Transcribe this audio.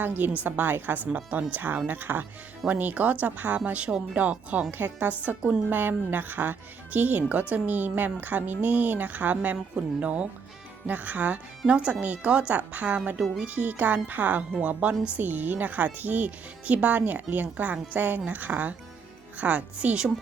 างเย็นสบายค่ะสำหรับตอนเช้านะคะ วันนี้ก็จะพามาชมดอกของแคคตัสสกุลแมมนะคะ ที่เห็นก็จะมีแมมคามิเน่นะคะ แมมขุนนก นะคะ นอกจากนี้ก็จะพามาดูวิธีการผ่าหัวบอนสีนะคะ ที่บ้านเนี่ยเลี้ยงกลางแจ้งนะคะ ค่ะสีชม